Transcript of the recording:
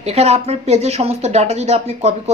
এখানে আপনার পেজের সমস্ত ডাটা যদি আপনি কপি